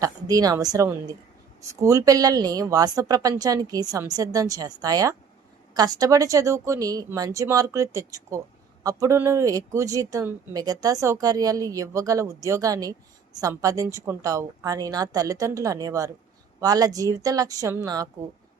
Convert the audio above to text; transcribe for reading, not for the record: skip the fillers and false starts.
దీని అవసరం ఉంది. స్కూల్ పిల్లల్ని వాస్తవ ప్రపంచానికి సంసిద్ధం చేస్తాయా? కష్టపడి చదువుకుని మంచి మార్కులు తెచ్చుకో, అప్పుడు నువ్వు ఎక్కువ జీతం, మిగతా సౌకర్యాలు ఇవ్వగల ఉద్యోగాన్ని సంపాదించుకుంటావు అని నా తల్లిదండ్రులు అనేవారు. వాళ్ళ జీవిత లక్ష్యం నాకు.